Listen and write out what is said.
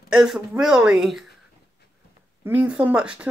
It's really means so much to